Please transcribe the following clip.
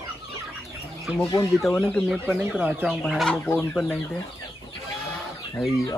សូមបងប្អូនវីដេអូនេះគឺមានប៉ុណ្្នឹងគ្រាន់ចង់បង្ហាញបងប្អូនប៉ុណ្្នឹងទេហើយ។